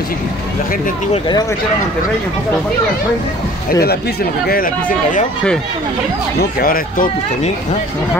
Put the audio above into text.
La gente antigua del Callao, este era Monterrey, enfoca la parte del frente. Ahí está la pista, en lo que queda de la pista del Callao. Sí. No, que ahora es Tottus también, ¿no? Ajá.